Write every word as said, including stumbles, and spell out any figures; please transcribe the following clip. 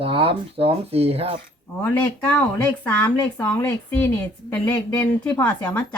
สามสองสี่ครับ อ๋อเลขเก้าเลขสามเลขสองเลขสี่นี่เป็นเลขเด่นที่พ่อเสียมา